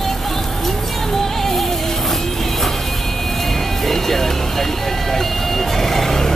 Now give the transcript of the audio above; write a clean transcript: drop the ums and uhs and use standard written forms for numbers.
元気やないと。